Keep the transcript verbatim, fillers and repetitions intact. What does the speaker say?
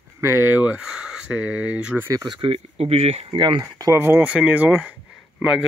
Mais ouais, c'est, je le fais parce que obligé. Regarde, poivron fait maison. Ma